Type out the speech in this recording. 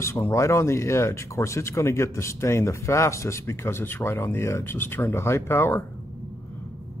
This one right on the edge. Of course, it's going to get the stain the fastest because it's right on the edge. Let's turn to high power.